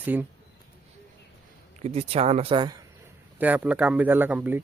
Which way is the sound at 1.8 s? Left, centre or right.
Right.